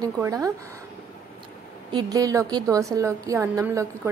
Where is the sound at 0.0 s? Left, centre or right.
Centre.